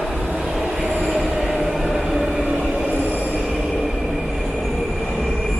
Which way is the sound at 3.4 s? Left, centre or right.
Centre.